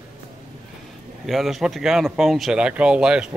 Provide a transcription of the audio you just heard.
Yeah, that's what the guy on the phone said. I called last